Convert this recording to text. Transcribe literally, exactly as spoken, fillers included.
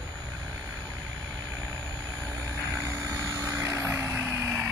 (no speech)